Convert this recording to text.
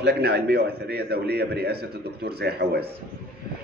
لجنة علمية وأثرية دولية برئاسة الدكتور زاهي حواس.